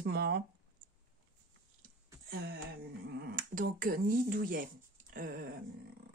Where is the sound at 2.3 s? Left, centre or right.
Right.